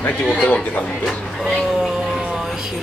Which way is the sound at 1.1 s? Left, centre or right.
Centre.